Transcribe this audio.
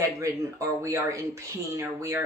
Bedridden, or we are in pain, or we are